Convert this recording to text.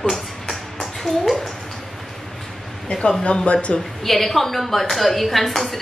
Put 2. They come number 2. Yeah, they come numbered, so you can still see.